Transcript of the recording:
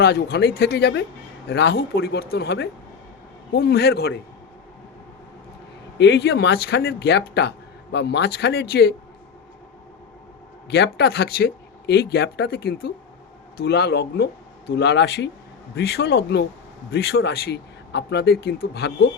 ওখানেই থেকে যাবে, রাহু পরিবর্তন হবে কুম্ভের ঘরে। এই যে মাঝখানের গ্যাপটা বা মাঝখানের যে গ্যাপটা থাকছে, এই গ্যাপটাতে কিন্তু তুলা লগ্ন তুলা রাশি, বৃষ লগ্ন বৃষ রাশি, আপনাদের কিন্তু ভাগ্য।